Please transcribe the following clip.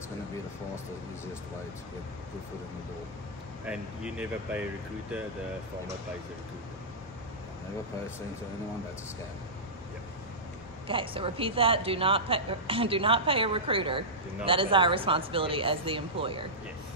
Going to be the fastest, easiest way to get your foot in the door. And you never pay a recruiter, the farmer pays the recruiter. Never pay a cent to anyone, that's a scam. Yep. Okay, so repeat that. Do not pay a recruiter. That is our responsibility as the employer. Yes.